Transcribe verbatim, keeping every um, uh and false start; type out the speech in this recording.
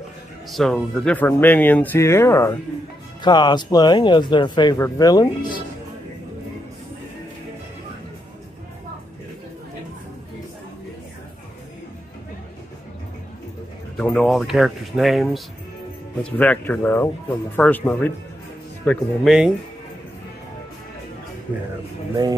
So the different minions here are cosplaying as their favorite villains. I don't know all the characters' names. That's Vector, though, from the first movie, Despicable Me. We have the main.